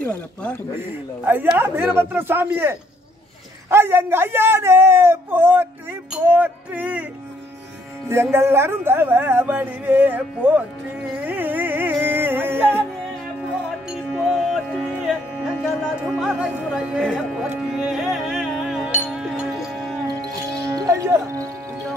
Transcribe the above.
ஐயா வீரபத்ர சாமியே, எங்க ஐயானே போற்றி போற்றி, எங்கள் அருந்தவ வடிவே போற்றி. போற்றி போற்றி, எங்கள் அருமறையுறையே போற்றி. ஐயா.